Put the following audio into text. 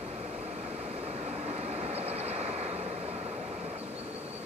(no speech)